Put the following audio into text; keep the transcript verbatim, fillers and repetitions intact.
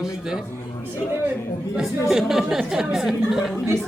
İşte.